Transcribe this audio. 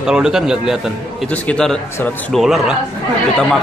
Kalau dekat nggak kelihatan. Itu sekitar $100 lah. Kita makan.